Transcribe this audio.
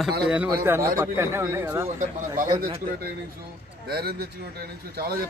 పేను పడితే అన్న పక్కనే ఉన్నాయి కదా. అంటే మన బలం తెచ్చుకునే ట్రైనింగ్స్, ధైర్యం తెచ్చుకునే ట్రైనింగ్స్ చాలా.